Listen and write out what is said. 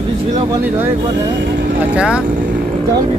छिला बनी रहे एक बार है। अच्छा।